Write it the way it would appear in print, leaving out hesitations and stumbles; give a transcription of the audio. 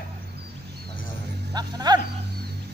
Laksanakan.